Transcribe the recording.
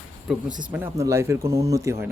Prognosis মানে আপনার লাইফের কোনো উন্নতি হয় না।